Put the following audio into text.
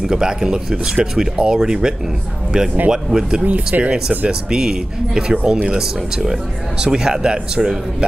Go back and look through the scripts we'd already written, be like, what would the experience of this be if you're only listening to it? So we had that sort of